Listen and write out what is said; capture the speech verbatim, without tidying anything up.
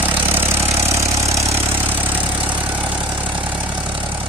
(no speech)